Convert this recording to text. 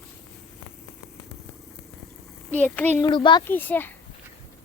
એક રીંગણું બાકી છે.